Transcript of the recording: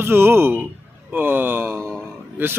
రోజు.